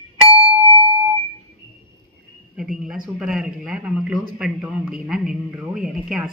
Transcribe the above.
பார்த்தீங்களா, சூப்பராக இருக்குல்ல? நம்ம க்ளோஸ் பண்ணிட்டோம் அப்படின்னா நின்றோம். எனக்கே.